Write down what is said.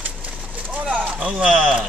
Hola. Hola.